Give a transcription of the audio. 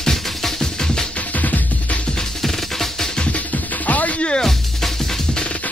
Ah, yeah.